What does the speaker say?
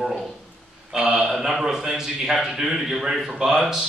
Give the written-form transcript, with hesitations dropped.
World. A number of things that you have to do to get ready for BUD/S.